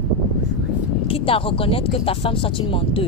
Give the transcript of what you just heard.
Quitte à reconnaître que ta femme soit une menteuse.